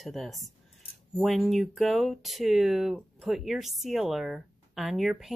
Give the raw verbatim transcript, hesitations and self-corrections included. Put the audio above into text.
To this. When you go to put your sealer on your paint,